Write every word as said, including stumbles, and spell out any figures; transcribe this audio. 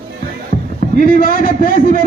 இழிவாக பேசி வரும்.